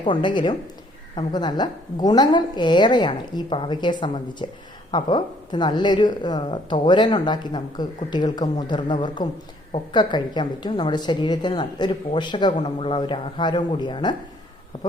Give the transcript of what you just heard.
ഉണ്ടെങ്കിലും നമുക്ക് നല്ല ഗുണങ്ങൾ ഏറെയാണ് ഈ പാവയ്ക്കയെ സംബന്ധിച്ച്. അപ്പോൾ ഇത് നല്ലൊരു തോരനുണ്ടാക്കി നമുക്ക് കുട്ടികൾക്കും മുതിർന്നവർക്കും ഒക്കെ കഴിക്കാൻ പറ്റും. നമ്മുടെ ശരീരത്തിന് നല്ലൊരു പോഷക ഗുണമുള്ള ഒരു ആഹാരവും കൂടിയാണ്. അപ്പോൾ.